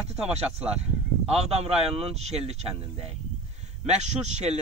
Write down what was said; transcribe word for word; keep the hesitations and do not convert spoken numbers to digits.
Hörmətli tamaşaçılar, Ağdam rayonunun Şelli kəndindəyik. Məşhur Şelli.